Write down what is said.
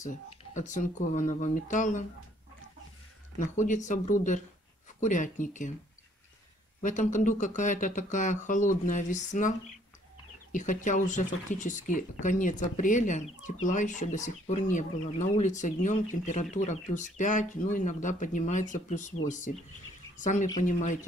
Оцинкованного металла. Находится брудер в курятнике. В этом году какая-то такая холодная весна. И хотя уже фактически конец апреля, тепла еще до сих пор не было. На улице днем температура плюс 5, но иногда поднимается плюс 8. Сами понимаете,